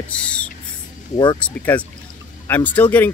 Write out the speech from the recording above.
Works, because I'm still getting